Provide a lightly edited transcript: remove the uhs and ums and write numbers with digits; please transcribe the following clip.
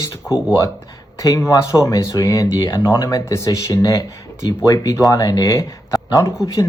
တစ်ခုကိုထိန်းမှဆော့မယ်ဆိုရင်ဒီ unanimous decision နဲ့ဒီပွဲပြီးသွားနိုင်တယ်။နောက်တစ်ခုဖြစ်